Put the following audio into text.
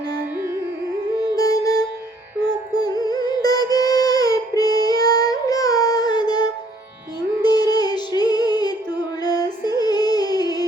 Nandana ಮುಕುಂದಗೆ ಪ್ರಿಯಳಾದ Indire Shri Tulasi.